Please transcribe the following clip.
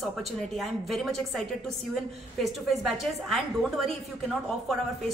Opportunity. I am very much excited to see you in face-to-face batches, and don't worry if you cannot opt for our face.